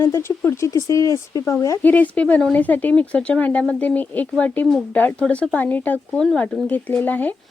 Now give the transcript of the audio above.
नंतरची पुढची तिसरी रेसिपी पाहूया. ही रेसिपी बनवण्यासाठी मिक्सरच्या भांड्यामध्ये मी एक वाटी मूग डाळ थोडंसं पाणी टाकून वाटून घेतलेलं आहे.